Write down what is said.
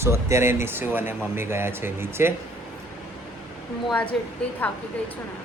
સો અત્યારે નિશુ અને મમ્મી ગયા છે નીચે. હું આજે એટલી થાકી ગઈ છું ને.